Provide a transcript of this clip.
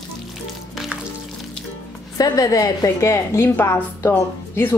Se vedete che l'impasto risulta